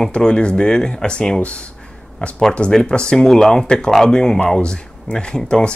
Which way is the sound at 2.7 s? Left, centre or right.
Centre.